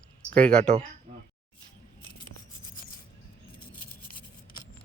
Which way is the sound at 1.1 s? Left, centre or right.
Right.